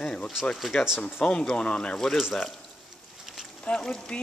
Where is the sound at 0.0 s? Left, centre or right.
Centre.